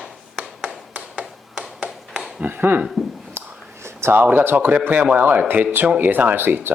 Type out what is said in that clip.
자, 우리가 저 그래프의 모양을 대충 예상할 수 있죠.